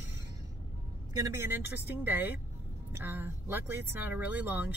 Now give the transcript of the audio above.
It's gonna be an interesting day. Luckily, it's not a really long